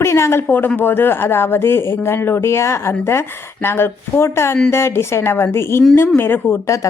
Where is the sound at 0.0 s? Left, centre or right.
Left.